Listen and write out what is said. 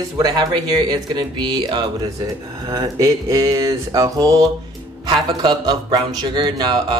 What I have right here is gonna be, what is it? It is a whole half a cup of brown sugar. Now,